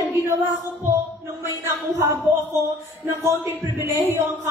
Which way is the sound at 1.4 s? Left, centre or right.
Right.